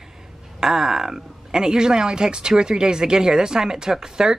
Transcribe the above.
And it usually only takes 2 or 3 days to get here. This time it took 13.